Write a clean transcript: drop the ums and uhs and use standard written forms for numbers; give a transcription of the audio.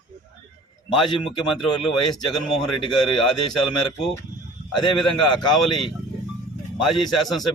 మాజీ ముఖ్యమంత్రి వర్యులు వైఎస్ జగన్మోహన్ రెడ్డి గారి ఆదేశాల మేరకు, అదేవిధంగా కావలి మాజీ శాసనసభ్యులు.